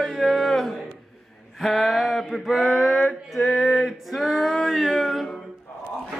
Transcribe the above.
You. Happy birthday to you.